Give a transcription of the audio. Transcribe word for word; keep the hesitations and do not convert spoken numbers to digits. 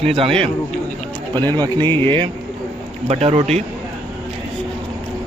नहीं जाने पनीर मखनी, ये बटर रोटी।